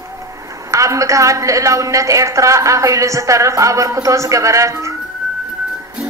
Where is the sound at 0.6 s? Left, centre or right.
Right.